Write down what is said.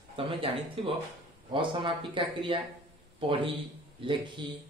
ତମେ ଜାଣିଥିବ ଅସମାପିକା କ୍ରିୟା, ପଢି, ଲେଖି।